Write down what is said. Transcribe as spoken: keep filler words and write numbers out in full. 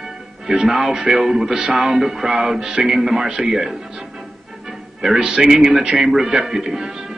is now filled with the sound of crowds singing the Marseillaise. There is singing in the Chamber of Deputies.